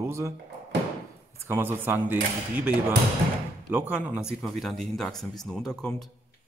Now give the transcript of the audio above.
Lose. Jetzt kann man sozusagen den Getriebeheber lockern und dann sieht man, wie dann die Hinterachse ein bisschen runterkommt.